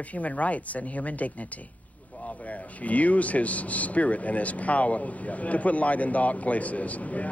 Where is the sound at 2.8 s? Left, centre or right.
Left.